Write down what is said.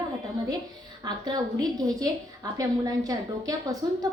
हातामध्ये 11 उडीद घ्यायचे. आपल्या मुलांच्या डोक्यापासून तर.